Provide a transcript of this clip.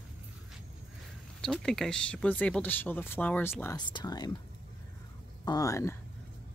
Don't think I was able to show the flowers last time on.